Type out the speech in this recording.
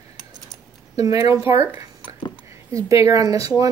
The middle part is bigger on this one.